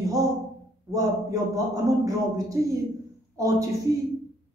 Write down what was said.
ها و یا با امان رابطه عاطفی.